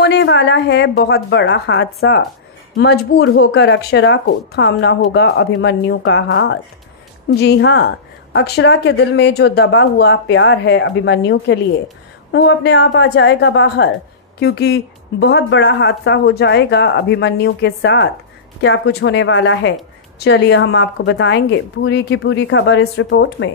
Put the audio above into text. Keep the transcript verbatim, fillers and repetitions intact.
होने वाला है बहुत बड़ा हादसा, मजबूर होकर अक्षरा को थामना होगा अभिमन्यु का हाथ। जी हाँ, अक्षरा के दिल में जो दबा हुआ प्यार है अभिमन्यु के लिए, वो अपने आप आ जाएगा बाहर, क्योंकि बहुत बड़ा हादसा हो जाएगा अभिमन्यु के साथ। क्या कुछ होने वाला है, चलिए हम आपको बताएंगे पूरी की पूरी खबर इस रिपोर्ट में।